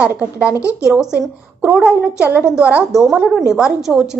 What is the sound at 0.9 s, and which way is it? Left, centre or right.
Speech, centre.